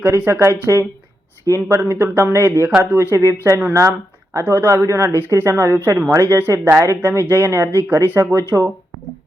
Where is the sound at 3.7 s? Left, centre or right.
Right.